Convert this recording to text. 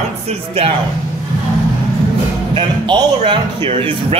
Bounces down. And all around here is